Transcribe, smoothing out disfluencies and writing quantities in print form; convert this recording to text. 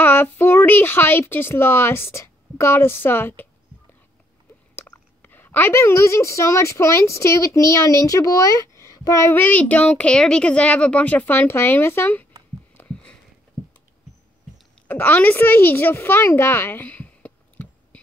40 hype just lost. Gotta suck. I've been losing so much points too with Neon Ninja Boy, but I really don't care because I have a bunch of fun playing with him. Honestly, he's a fun guy.